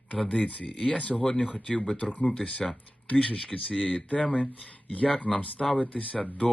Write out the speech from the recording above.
Традиції. І я сьогодні хотів би торкнутися трішечки цієї теми, як нам ставитися до